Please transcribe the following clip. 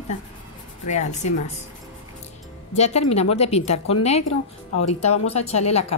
Realce más. Ya terminamos de pintar con negro. Ahorita vamos a echarle la capa.